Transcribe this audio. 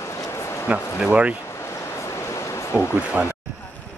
Nothing to worry. All good fun.